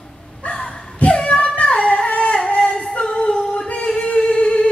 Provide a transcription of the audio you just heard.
欠的思你。